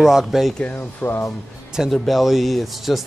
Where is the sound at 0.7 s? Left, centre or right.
Left.